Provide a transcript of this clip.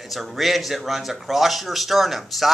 It's a ridge that runs across your sternum.